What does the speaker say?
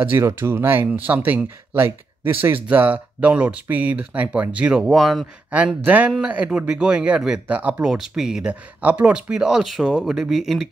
029, something like this is the download speed, 9.01, and then it would be going ahead with the upload speed. Upload speed also would be